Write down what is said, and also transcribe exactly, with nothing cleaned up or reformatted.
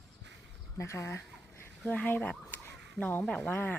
นะคะ เพื่อให้แบบ น้องแบบว่า